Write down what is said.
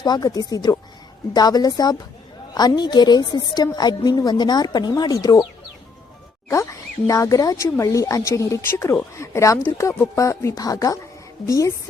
ಸ್ವಾಗತಿಸಿದ್ರು. ದಾವಲಸಾಬ್ ಅನ್ನಿಗೆರೆ system admin ವಂದನಾರ್ಪಣೆ ಮಾಡಿದ್ರು. ನಾಗರಾಜ್ ಮಳ್ಳಿ ಅಂಚೆ ನಿರೀಕ್ಷಕರು, ರಾಮದುರ್ಗ ಉಪ ವಿಭಾಗ, ಬಿಎಸ್.